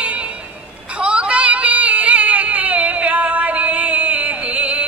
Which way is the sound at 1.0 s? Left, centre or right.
Right.